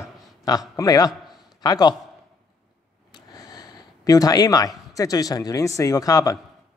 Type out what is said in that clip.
啊，咁嚟啦，下一個 butanamide，即係最長條鏈四個 carbon。